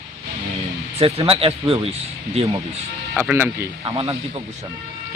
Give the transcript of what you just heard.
Sesrimal SP office, DM office. আপনার নাম কি? আমার নাম দীপক গোস্বামী।